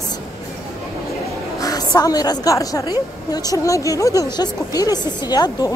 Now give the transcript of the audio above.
Самый разгар жары, и очень многие люди уже скупились и сидят дома.